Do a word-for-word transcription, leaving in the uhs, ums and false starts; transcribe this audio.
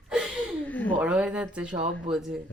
বড় হয়ে যাচ্ছে, সব বোঝে।